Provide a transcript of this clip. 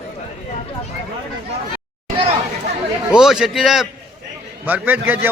हो शेट्टी साहेब, भरपेट घे.